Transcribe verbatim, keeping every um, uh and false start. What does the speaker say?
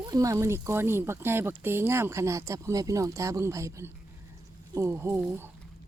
มามื้อนี้กอนี่บักใหญ่บักเตงามขนาดจ้ะพ่อแม่พี่น้องจ้าเบิ่งใบเพิ่น โอ้โห